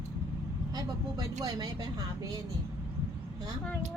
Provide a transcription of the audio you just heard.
ให้ปะปูไปด้วยไหมไปหาเบนี่ ฮะ ไม่